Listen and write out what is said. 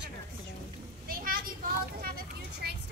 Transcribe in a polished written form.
They have evolved to have a few traits.